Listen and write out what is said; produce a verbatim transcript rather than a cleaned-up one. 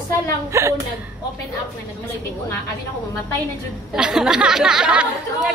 Usa lang ko nag-open up nga nagsulti ko nga abi na ko mamatay na jud ko.